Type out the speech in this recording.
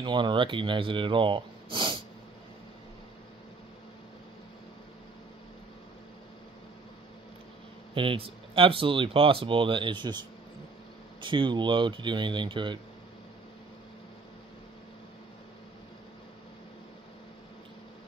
Want to recognize it at all. And it's absolutely possible that it's just too low to do anything to it.